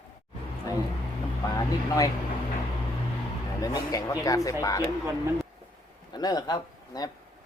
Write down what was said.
ใส่น้ำปลานิดหน่อย แล้วนี่แก๋งผักกาดใส่ป๋า ใส่เค็มก่อนมัน อันเนอครับ แนบ